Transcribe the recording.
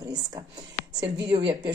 Fresca. Se il video vi è piaciuto,